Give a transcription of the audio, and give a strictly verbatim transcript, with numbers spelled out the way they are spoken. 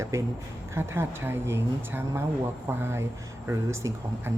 จะเป็นข้าทาสชายหญิง ช้างม้าวัวควาย หรือสิ่งของอัน